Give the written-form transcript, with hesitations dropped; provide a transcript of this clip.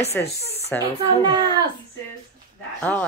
This is so cool. Oh,